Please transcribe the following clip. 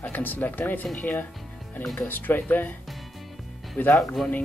I can select anything here and it goes straight there without running.